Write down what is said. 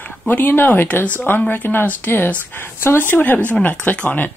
What do you know? It does unrecognized disk. So let's see what happens when I click on it.